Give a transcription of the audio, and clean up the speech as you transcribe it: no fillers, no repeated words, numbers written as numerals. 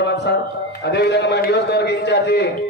Sir. అదేవిధంగా మన నియోజకవర్గ ఇన్ఛార్జి.